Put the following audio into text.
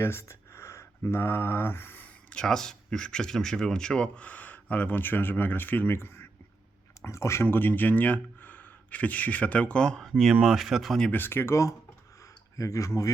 Jest na czas. Już przed chwilą się wyłączyło, ale włączyłem, żeby nagrać filmik. 8 godzin dziennie świeci się światełko. Nie ma światła niebieskiego. Jak już mówiłem.